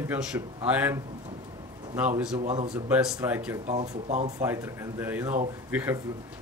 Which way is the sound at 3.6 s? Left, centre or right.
Right.